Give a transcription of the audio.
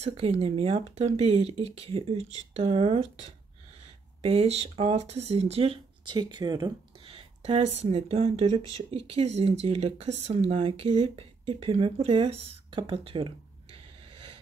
Sık iğnemi yaptım. 1 2 3 4 5 6 zincir çekiyorum. Tersini döndürüp şu iki zincirli kısımdan girip ipimi buraya kapatıyorum.